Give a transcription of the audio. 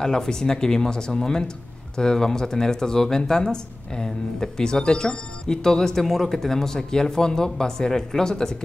A la oficina que vimos hace un momento. Entonces vamos a tener estas dos ventanas de piso a techo y todo este muro que tenemos aquí al fondo va a ser el closet, así que